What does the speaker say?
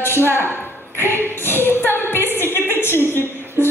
Какие там пестики-тычинки?